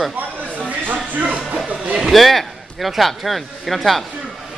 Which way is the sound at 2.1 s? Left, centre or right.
Centre.